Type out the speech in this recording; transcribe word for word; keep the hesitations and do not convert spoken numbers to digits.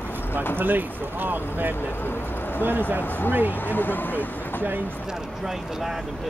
Like police or armed men literally. Burnham's had three immigrant groups that changed how to drain the land and build.